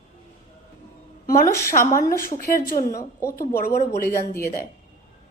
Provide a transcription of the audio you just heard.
মানুষ সামান্য সুখের জন্য কত বড় বড় বলিদান দিয়ে দেয়।